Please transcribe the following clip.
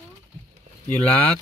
You lock.